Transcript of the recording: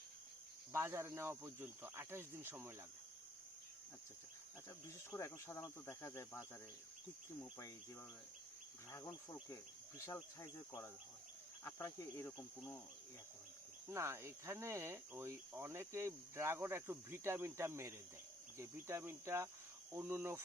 বাজারে নেওয়া পর্যন্ত 28 দিন সময় লাগে। আচ্ছা আচ্ছা আচ্ছা, বিশেষ করে এখন সাধারণত দেখা যায় বাজারে কৃত্রিম উপায়ে যেভাবে ড্রাগন ফলকে বিশাল সাইজের করা হয়, আপনারা কি এরকম কোনো ইয়া করেন কি? না, এখানে ওই অনেকেই ড্রাগন একটু ভিটামিনটা মেরে দেয়, যে ভিটামিনটা অন্য।